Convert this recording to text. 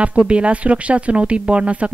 चुनावको बेला सुरक्षा चुनौती बढ्न सक्ने।